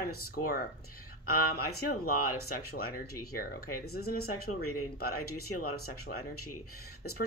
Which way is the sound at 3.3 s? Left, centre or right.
Left.